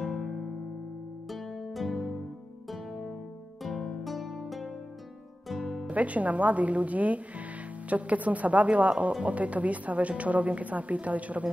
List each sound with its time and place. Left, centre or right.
0.0 s music: centre
1.3 s music: centre
3.6 s music: centre
5.9 s speech: right